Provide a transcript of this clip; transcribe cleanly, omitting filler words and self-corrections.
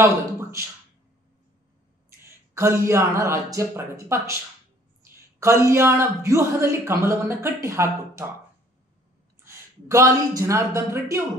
ಯಾವುದದು ಪಕ್ಷ? ಕಲ್ಯಾಣ ರಾಜ್ಯ ಪ್ರಗತಿ ಪಕ್ಷ. ಕಲ್ಯಾಣ ವ್ಯೂಹದಲ್ಲಿ ಕಮಲವನ್ನು ಕಟ್ಟಿ ಹಾಕುತ್ತಾ ಗಾಲಿ ಜನಾರ್ದನ್ ರೆಡ್ಡಿ ಅವರು.